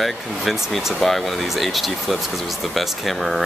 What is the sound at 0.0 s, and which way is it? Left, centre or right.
Speech, centre.